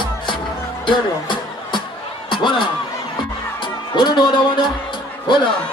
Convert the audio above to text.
Tell you. Hold on. You don't know that one there? Hold on.